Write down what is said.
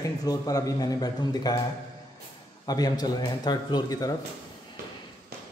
Second floor पर अभी मैंने बेडरूम दिखाया है, अभी हम चल रहे हैं थर्ड फ्लोर की तरफ।